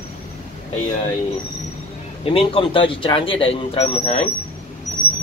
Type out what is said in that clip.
ហើយវាមានកុំព្យូទ័រជាច្រើនទៀតដែលខ្ញុំត្រូវបង្ហាញ។